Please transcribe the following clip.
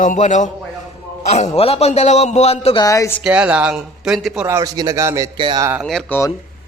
Buwan, no? Wala pang 2 buwan to, guys. Kaya lang, 24 hours ginagamit. Kaya ang aircon,